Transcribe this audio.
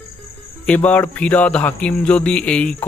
এবার ফিরহাদ হাকিম যদি এই